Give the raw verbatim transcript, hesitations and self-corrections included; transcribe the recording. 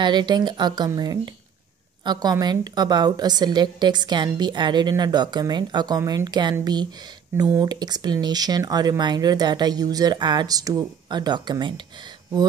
Editing a comment. A comment about a select text can be added in a document. A comment can be note, explanation, or reminder that a user adds to a document.